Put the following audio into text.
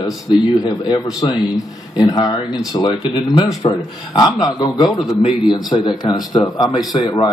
That you have ever seen in hiring and selecting an administrator. I'm not going to go to the media and say that kind of stuff. I may say it right.